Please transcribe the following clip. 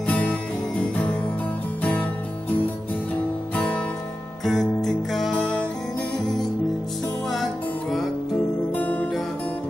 Ketika ini suatu waktu dahulu.